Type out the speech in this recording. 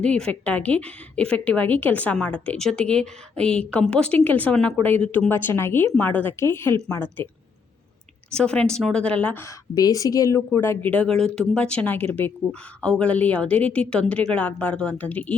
Effective ಆಗಿ ಕೆಲಸ ಮಾಡುತ್ತೆ. ಜೊತೆಗೆ ಈ ಕಂಪೋಸ್ಟಿಂಗ್ ಕೆಲಸವನ್ನು ಕೂಡ ಇದು ತುಂಬ ಚೆನ್ನಾಗಿ ಮಾಡೋದಕ್ಕೆ ಹೆಲ್ಪ್ ಮಾಡುತ್ತೆ. ಸೊ ಫ್ರೆಂಡ್ಸ್, ನೋಡೋದ್ರಲ್ಲ, ಬೇಸಿಗೆಯಲ್ಲೂ ಕೂಡ ಗಿಡಗಳು ತುಂಬ ಚೆನ್ನಾಗಿರಬೇಕು, ಅವುಗಳಲ್ಲಿ ಯಾವುದೇ ರೀತಿ ತೊಂದರೆಗಳಾಗಬಾರ್ದು ಅಂತಂದರೆ ಈ.